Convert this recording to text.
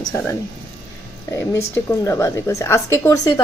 ছাড়ানি। এই মিষ্টি কুমড়া ভাজি করছি আজকে, করছি।